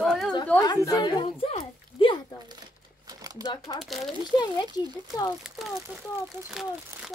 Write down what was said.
دو، سه، چهار، 10 تا. زاکار داره؟ بیشتر یکی، دو تا، سه تا، چهار تا، پنج تا، شش تا.